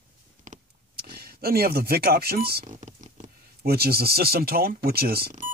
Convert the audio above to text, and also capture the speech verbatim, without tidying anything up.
Then you have the V I C options, which is the system tone, which is